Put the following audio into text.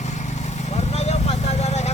Verna येऊ माता जरा.